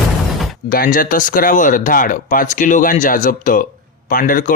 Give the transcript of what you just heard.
गांजा तस्करावर धाड, 5 किलो गांजा जप्त. पांढरकवडा.